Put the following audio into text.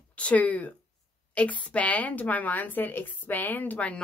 to expand my mindset, expand my